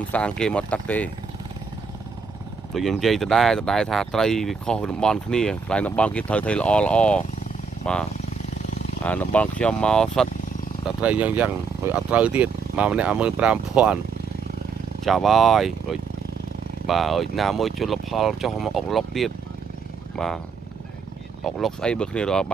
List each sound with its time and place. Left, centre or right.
0.1 s speech: centre
2.7 s speech: centre
9.0 s speech: centre
15.0 s speech: centre
21.5 s speech: centre